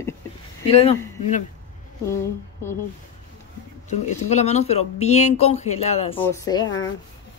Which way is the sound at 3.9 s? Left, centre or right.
Left.